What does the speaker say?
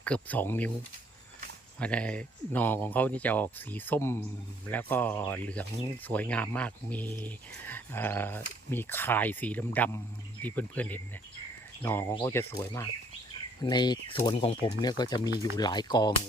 เกือบ2 นิ้ว ภายในหน่อของเขานี่จะออกสีส้มแล้วก็เหลืองสวยงามมาก มีคายสีดำๆที่เพื่อนๆเห็นเนี่ย หน่อของเขาจะสวยมาก ในสวนของผมเนี่ยก็จะมีอยู่หลายกอง